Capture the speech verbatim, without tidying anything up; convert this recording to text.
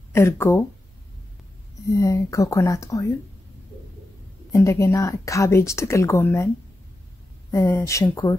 እርጎ፣ coconut oil፣ እንደገና cabbage፣ ጥቅል ጎመን፣ ሽንኩርት።